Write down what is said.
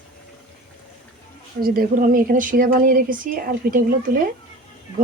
এই যে দেখুন, আমি এখানে শিরা বানিয়ে রেখেছি আর পিঠাগুলো তুলে।